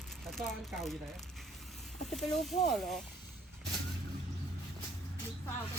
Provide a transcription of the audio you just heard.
ตะกร้ออันเก่าอยู่ไหน จะไปรู้พ่อเหรอ ลูกสาวก็